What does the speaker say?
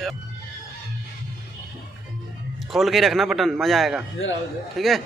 खोल के रखना बटन, मज़ा आएगा। ठीक है।